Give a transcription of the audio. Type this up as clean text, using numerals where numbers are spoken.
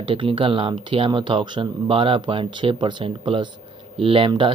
Technical नाम थियामेथॉक्सन 12.6% plus lambda